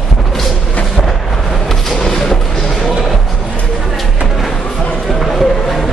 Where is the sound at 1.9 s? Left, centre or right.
Centre.